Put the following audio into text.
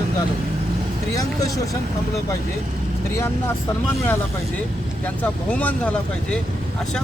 झालं. स्त्रियांचं शोषण थांबलं पाहिजे, स्त्रियांना सन्मान मिळाला पाहिजे, त्यांचा बहुमान झाला पाहिजे, अशा.